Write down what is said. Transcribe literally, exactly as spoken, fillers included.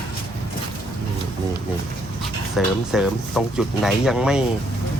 นี่นี่นี่ เสริมเสริมตรงจุดไหนยังไม่